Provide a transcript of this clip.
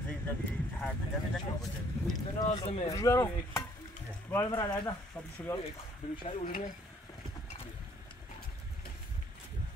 لازمه. بیارو. باید مرا على. بلوشاری.